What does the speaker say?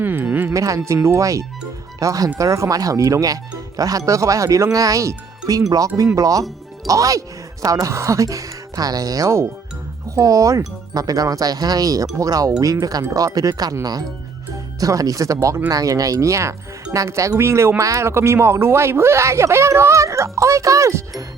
ไม่ทันจริงด้วย แล้ว hunter เข้ามาแถวนี้แล้วไง แล้ว hunter เข้ามาแถวนี้แล้วไง วิ่งบล็อกวิ่งบล็อก โอ้ยสาวน้อย ถ่ายแล้ว ทุกคนมาเป็นกำลังใจให้พวกเราวิ่งด้วยกันรอดไปด้วยกันนะ จังหวะนี้จะบล็อกนางยังไงเนี่ย นางแจ็ควิ่งเร็วมากแล้วก็มีหมอกด้วย เพื่อนอย่าไปทางโน้นโอ้ย gosh.